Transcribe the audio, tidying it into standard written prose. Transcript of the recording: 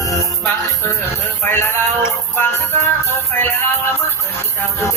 บางที่เปิดเปิดไฟละเราบางที่เปิดเปิดไฟละเราละเมื่อเกิดเจ้าจุ